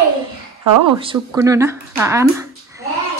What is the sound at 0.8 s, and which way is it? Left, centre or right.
Speech, centre.